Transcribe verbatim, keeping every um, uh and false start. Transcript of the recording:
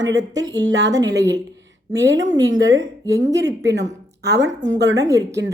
அவனிடத்தில் இல்லாத நிலையில். மேலும் நீங்கள் எங்கிருப்பினும் அவன் உங்களுடன் இருக்கின்றான்.